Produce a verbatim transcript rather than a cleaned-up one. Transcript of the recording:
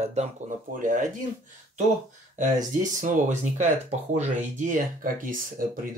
Дамку на поле а один, то э, здесь снова возникает похожая идея, как и с предыдущей.